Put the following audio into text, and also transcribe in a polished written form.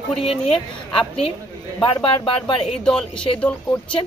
ঘুরিয়ে নিয়ে আপনি বারবার বারবার এই দল সেই দল করছেন।